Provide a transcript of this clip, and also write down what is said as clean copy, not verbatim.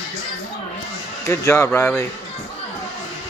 Good job, Riley.